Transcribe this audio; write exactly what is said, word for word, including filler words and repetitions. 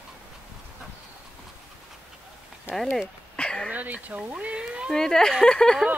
Vale. Habrá dicho, uy. Mira.